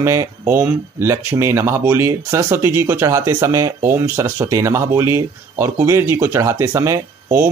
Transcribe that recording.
समय ओम लक्ष्मी नमः बोलिए। सरस्वती जी को चढ़ाते समय ओम सरस्वती नमः बोलिए और कुबेर जी को चढ़ाते समय ओम।